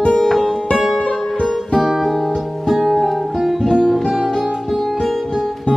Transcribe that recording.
(no speech)